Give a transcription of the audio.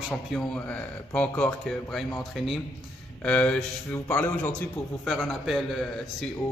Champion, pas encore que Brahim a entraîné. Je vais vous parler aujourd'hui pour vous faire un appel.